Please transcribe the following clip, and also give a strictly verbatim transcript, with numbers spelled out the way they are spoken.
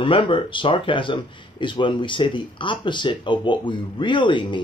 Remember, sarcasm is when we say the opposite of what we really mean.